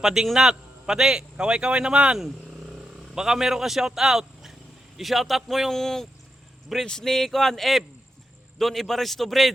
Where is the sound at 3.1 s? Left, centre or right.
Centre.